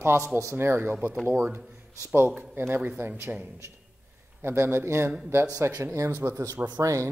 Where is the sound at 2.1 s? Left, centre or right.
Right.